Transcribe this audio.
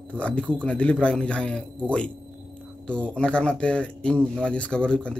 ᱛᱚ ᱟᱨ ᱫᱤᱠᱩ ᱠᱟᱱᱟᱭ ᱫᱤᱞᱤᱯ ᱨᱟᱭ, ᱩᱱᱤ ᱡᱟᱦᱟᱸᱭ ᱜᱚᱜᱚᱡ᱾ ᱛᱚ ᱚᱱᱟ ᱠᱟᱨᱚᱱᱟᱜ ᱛᱮ ᱤᱧ ᱱᱚᱣᱟ ᱡᱤᱱᱤᱥ ᱠᱟᱵᱷᱟᱨ ᱦᱩᱭᱩᱜ ᱠᱟᱱ ᱛᱤᱧᱟᱹ᱾